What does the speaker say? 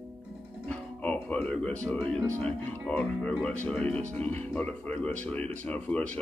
All Father,